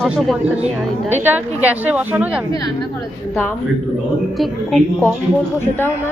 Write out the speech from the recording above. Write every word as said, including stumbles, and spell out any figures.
আর এটা এটা কি গ্যাসে বসানো যাবে? দাম ঠিক খুব কম বলবো সেটাও না।